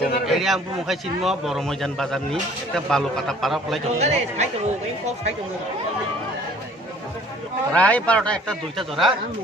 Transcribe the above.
Area bumung khai chini mo Boro Moidan bazar ni ekta Balukata para kwlai tongo. Prai 12ta 1ta 2ta jora.